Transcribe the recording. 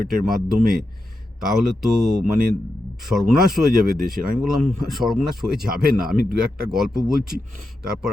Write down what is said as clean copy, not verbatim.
মাধ্যমে, তাহলে তো মানে সর্বনাশ হয়ে যাবে দেশের। আমি বললাম সর্বনাশ হয়ে যাবে না, আমি দু একটা গল্প বলছি, তারপর।